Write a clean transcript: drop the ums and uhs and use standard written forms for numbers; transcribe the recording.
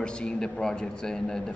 Overseeing the projects and the